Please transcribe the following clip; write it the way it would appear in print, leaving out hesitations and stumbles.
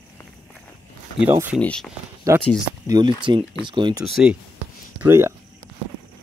You don't finish. That is the only thing he's going to say. Prayer.